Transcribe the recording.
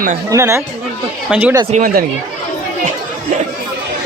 ఉన్నానా? మంచిగా ఉంటుంది శ్రీమంతానికి.